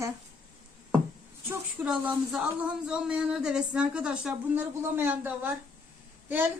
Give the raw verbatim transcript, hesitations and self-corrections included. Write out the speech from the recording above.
Çok şükür Allah'ımıza. Allah'ımız olmayanları da versin arkadaşlar. Bunları bulamayan da var. Değerli